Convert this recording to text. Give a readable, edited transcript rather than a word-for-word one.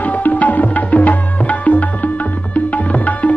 (no speech)